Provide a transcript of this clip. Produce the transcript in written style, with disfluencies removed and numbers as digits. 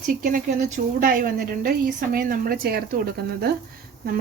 ചിക്കനൊക്കെ ഒന്ന് ചൂടായി വന്നിട്ടുണ്ട്. ഈ സമയം നമ്മൾ ചേർത്ത് കൊടുക്കുന്നത്.